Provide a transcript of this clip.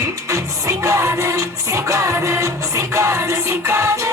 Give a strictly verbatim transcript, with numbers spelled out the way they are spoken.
சிக்காது சிக்காது சிக்காது சிக்காது.